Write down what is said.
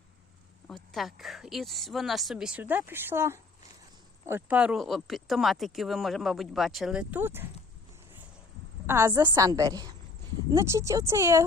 От так. І вона собі сюди пішла. От пару томатиків ви, може, мабуть, бачили тут. А, за Санбері. Значить, оце я.